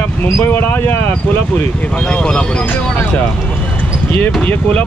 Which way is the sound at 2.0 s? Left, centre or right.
Left.